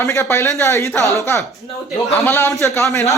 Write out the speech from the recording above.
आम्ही काय पहिल्यांदा इथं आलो का? आम्हाला आमचे काम आहे ना.